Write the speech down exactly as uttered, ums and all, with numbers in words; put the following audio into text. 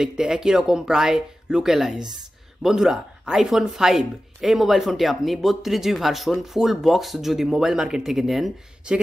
দেখতে একই রকম প্রায় লুকেলাইজ। বন্ধুরা, আইফোন ফাইভ এই মোবাইল ফোনটি আপনি বত্রিশ GB version full box যদি মোবাইল মার্কেট থেকে নেন, সেক্ষেত্রে।